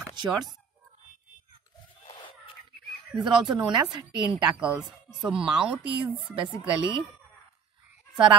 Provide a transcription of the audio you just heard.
These are also known as tentacles. So mouth is basically surrounded.